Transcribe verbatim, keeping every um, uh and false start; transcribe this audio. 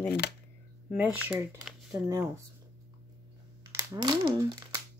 Even measured the nails. I don't know.